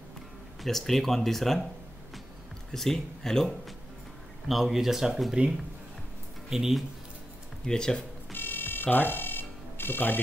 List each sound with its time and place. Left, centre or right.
0.7 s speech: centre
2.7 s speech: centre
4.5 s speech: centre
6.5 s speech: centre
7.6 s speech: centre
8.3 s music: left
8.8 s a sound: left